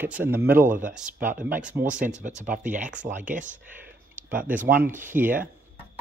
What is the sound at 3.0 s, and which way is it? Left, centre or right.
Speech, right.